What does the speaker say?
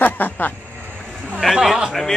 I mean.